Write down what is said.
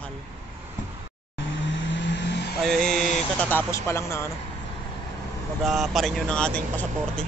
Tayo eh katatapos pa lang na ano, magpa-renew ng ating pasaporte.